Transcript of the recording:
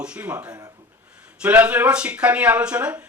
অবশ্যই মাথায় রাখুন। চলে আসবো এবার শিক্ষা নিয়ে আলোচনায়।